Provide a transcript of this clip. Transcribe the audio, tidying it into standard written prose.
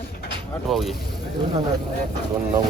भाऊ ये 2.9.